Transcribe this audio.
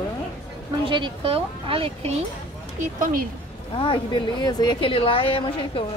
Manjericão, alecrim e tomilho. Ai, que beleza. E aquele lá é manjericão, né?